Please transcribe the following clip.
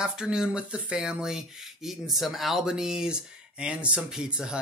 Afternoon with the family, eating some Albanese and some Pizza Hut.